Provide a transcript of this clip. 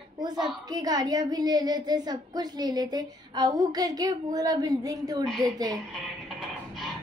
वो सबकी गाड़ियाँ भी ले लेते, सब कुछ ले लेते और वो करके पूरा बिल्डिंग तोड़ देते।